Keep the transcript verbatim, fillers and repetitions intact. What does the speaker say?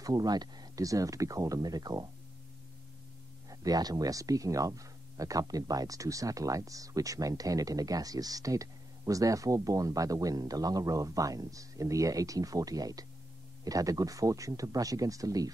Full right deserve to be called a miracle. The atom we are speaking of, accompanied by its two satellites, which maintain it in a gaseous state, was therefore borne by the wind along a row of vines in the year eighteen forty-eight. It had the good fortune to brush against a leaf.